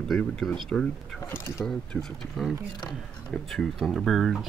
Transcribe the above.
David, get it started. 255, 255. Got two Thunderbirds.